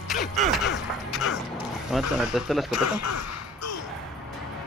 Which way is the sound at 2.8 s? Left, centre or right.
Left.